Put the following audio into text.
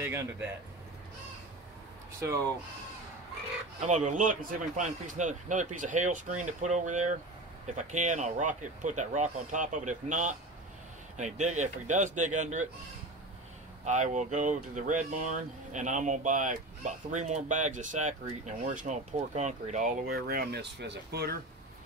Dig under that. So I'm gonna go look and see if I can find another piece of hail screen to put over there. If I can, I'll rock it, put that rock on top of it. If not, and if he does dig under it, I will go to the red barn and I'm gonna buy about 3 more bags of Sakrete, and we're just gonna pour concrete all the way around this as a footer.